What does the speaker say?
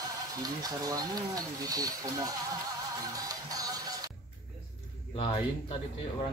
Di dieu saruana di ditu komo. Lain tadi teh orang.